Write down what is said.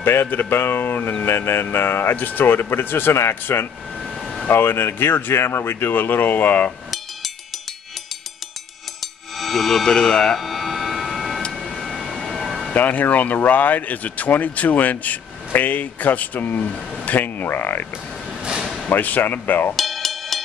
Bad to the Bone, and then I just throw it, but it's just an accent. Oh, and then a Gearjammer, we do a little bit of that. Down here on the ride is a 22-inch A custom ping ride. Nice sounding bell.